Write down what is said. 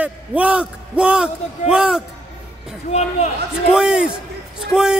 Walk, walk, walk. Squeeze, squeeze.